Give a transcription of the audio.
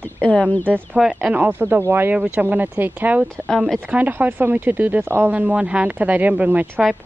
This part and also the wire, which I'm gonna take out. It's kind of hard for me to do this all in one hand because I didn't bring my tripod.